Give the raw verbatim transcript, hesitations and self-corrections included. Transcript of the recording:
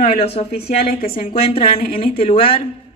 De los oficiales que se encuentran en este lugar.